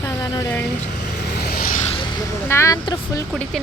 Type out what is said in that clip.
ಅದ ನೋಡಿ ಎಳ್ನೀರು. ನಾ ಅಂತೂ ಫುಲ್ ಕುಡಿತೀನಿ.